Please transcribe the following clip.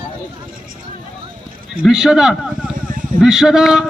বিশ্বদা, বিশ্বদা।